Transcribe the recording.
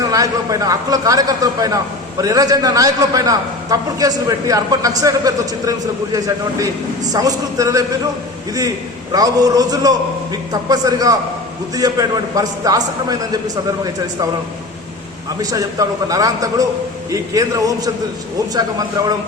నాయకుల పైన, హక్కుల కార్యకర్తల పైన, మరి ఎర్రజెండా నాయకుల పైన తప్పుడు కేసులు పెట్టి అర్బన్ నక్సలైట్ పేరుతో చిత్రహింసలకు గురి చేసేటువంటి సంస్కృతి తెరలేపారు. ఇది రాబో రోజుల్లో మీకు తప్పనిసరిగా బుద్ధి చెప్పేటువంటి పరిస్థితి ఆసన్నమైందని చెప్పి సందర్భంగా హెచ్చరిస్తా ఉన్నాను. అమిత్ షా చెప్తాడు, ఒక నరాంతకుడు ఈ కేంద్ర హోంశాఖ మంత్రి అవడం.